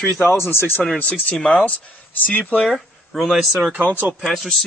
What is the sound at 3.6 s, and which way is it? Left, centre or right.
Speech, right.